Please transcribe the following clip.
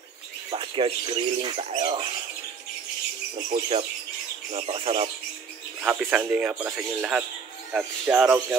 Backyard grilling tayo ng pork chop. Napakasarap. Happy Sunday nga pala sa inyong lahat. At shoutout nga.